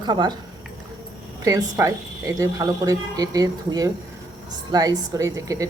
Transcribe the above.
খাবার French fry, এই যে ভালো করে কেটে ধুয়ে স্লাইস করে এই যে কেটে।